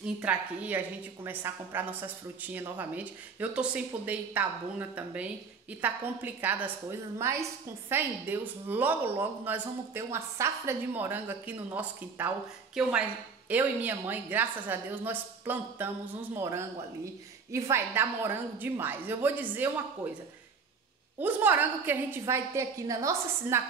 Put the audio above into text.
Entrar aqui e a gente começar a comprar nossas frutinhas novamente. Eu tô sem poder ir Itabuna também e tá complicada as coisas, mas com fé em Deus, logo logo nós vamos ter uma safra de morango aqui no nosso quintal, que eu e minha mãe, graças a Deus, nós plantamos uns morangos ali e vai dar morango demais. Eu vou dizer uma coisa: os morangos que a gente vai ter aqui na